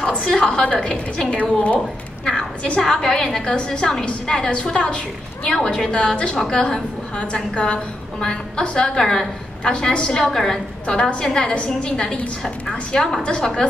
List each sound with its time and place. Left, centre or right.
0.3 s a woman's voice: centre
1.3 s a woman's voice: left
2.2 s a woman's voice: centre
9.6 s a woman's voice: left
10.2 s a woman's voice: centre
12.6 s a woman's voice: centre